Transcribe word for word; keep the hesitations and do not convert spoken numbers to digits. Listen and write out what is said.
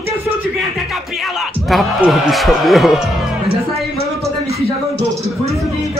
Teu show te ganha até capela. Tá porra, bicho, meu. Mas essa aí, mano, toda M C já mandou. Por isso que